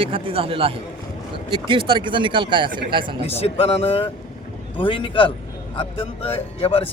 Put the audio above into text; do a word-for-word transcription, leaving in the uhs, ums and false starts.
एक हाती झालेला आहे. एकवीस तारखेचा निकाल काय असेल, काय सांगा? निश्चितपणानं तोही निकाल अत्यंत या.